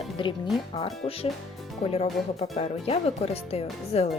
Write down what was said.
Дрібні аркуші кольорового паперу. Я використаю зелений.